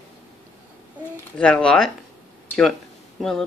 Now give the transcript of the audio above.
Is that a lot? Do you want a little?